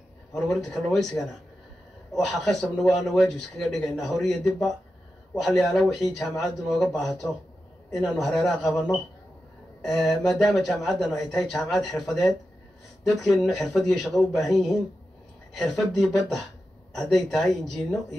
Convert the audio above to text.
Horumarinta kalluumaysigana waxaa khasabna waana waajib iskaga dhigaynaa hor iyo dibba waxa la yaala wixii jaamacaddu nooga baahato inaanu hareeraha qabanno, maadaama jaamacaddanu ay tahay jaamacad xirfadeed, dadkeenuna xirfad iyo shaqo u baahan yihiin, xirfaddii badda hadday tahay injiino.